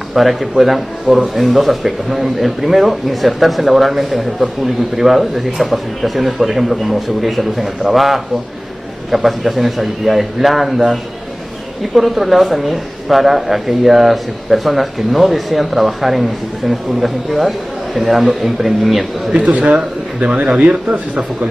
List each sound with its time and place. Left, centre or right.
0.1 s speech: centre
11.9 s speech: centre
19.3 s speech: right